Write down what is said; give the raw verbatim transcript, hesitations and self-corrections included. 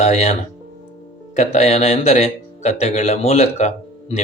ಕಥಾಯಾನ. ಕಥಾಯಾನ ಎಂದರೆ ಕಥೆಗಳ ಮೂಲಕ.